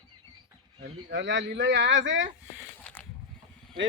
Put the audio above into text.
અલ્યા, લીલઈ આયા છે?